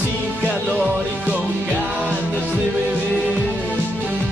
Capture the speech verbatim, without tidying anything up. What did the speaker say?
Sin calor y con ganas de beber.